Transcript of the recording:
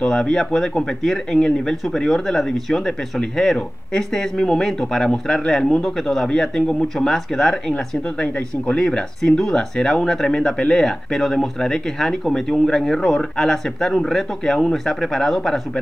Todavía puede competir en el nivel superior de la división de peso ligero. Este es mi momento para mostrarle al mundo que todavía tengo mucho más que dar en las 135 libras. Sin duda será una tremenda pelea, pero demostraré que Haney cometió un gran error al aceptar un reto que aún no está preparado para superar.